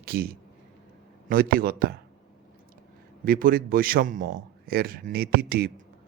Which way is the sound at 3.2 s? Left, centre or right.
Right.